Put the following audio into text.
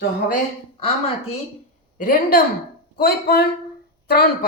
તો હવે આમાંથી રેન્ડમ કોઈ પણ ત્રણ.